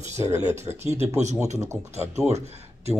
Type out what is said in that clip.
Fizeram elétrico aqui, depois um outro no computador, tem um